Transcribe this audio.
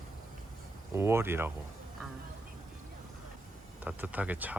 5월이라고. 아. 따뜻하게 차.